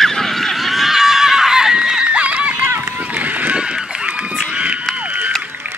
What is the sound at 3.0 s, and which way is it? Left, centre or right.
Run, right.